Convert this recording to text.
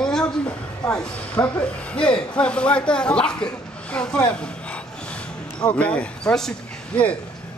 How'd you like clamp it? Yeah, clamp it like that. Lock it. Clamp it. Okay. Man. First you, yeah.